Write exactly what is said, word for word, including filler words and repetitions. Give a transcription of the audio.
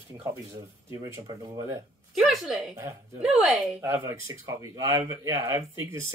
Fifteen copies of the original print over there. Do you actually? Yeah, I do. No way. I have like six copies. I have, yeah, I think there's.